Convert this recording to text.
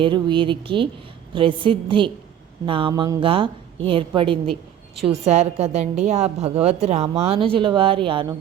వీరికి ప్రసిద్ధి నామంగా ఏర్పడింది. చూశారు కదండి ఆ భగవత్ రామానుజుల వారి.